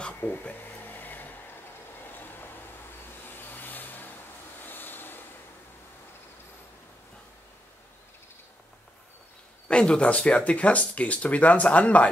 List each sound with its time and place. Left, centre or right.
0.2 s a sound: left
3.3 s vehicle: left
9.7 s speech: centre